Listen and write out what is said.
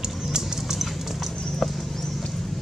(no speech)